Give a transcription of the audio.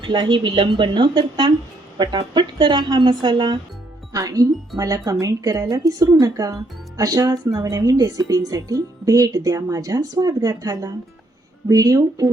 कुठलाही विलंब न करता पटापट करा हा मसाला आणि मला कमेंट करायला विसरू नका. अशाच नवनवीन रेसिपींसाठी भेट द्या माझ्या स्वादगाथाला. व्हिडिओ.